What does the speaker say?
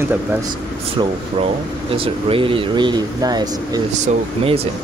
The best flow, bro. It's really, really nice. It's so amazing.